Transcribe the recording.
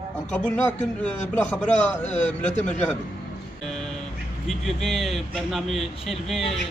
Em qebûl nakin bila xebera miletê me jê hebe. Vîdyo vê bernameyê şey li vê.